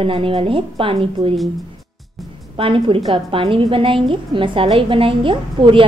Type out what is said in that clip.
बनाने वाले हैं पानी पूरी। पानी पूरी का पानी भी बनाएंगे, मसाला भी बनाएंगे और पूरियाँ।